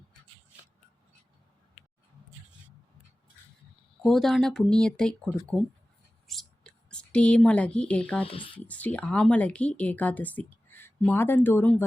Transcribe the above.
கோதான புண்ணியத்தை கொடுக்கும் ஸ்ரீஆமலகி ஏகாதசி. ஸ்ரீ ஆமலகி ஏகாதசி. மாதந்தோறும்.